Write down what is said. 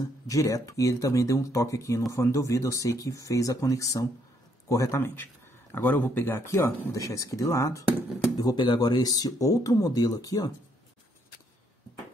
Direto. E ele também deu um toque aqui no fone de ouvido, eu sei que fez a conexão corretamente. Agora eu vou pegar aqui, ó, vou deixar esse aqui de lado. Eu vou pegar agora esse outro modelo aqui, ó.